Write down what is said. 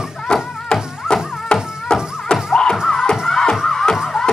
(no speech)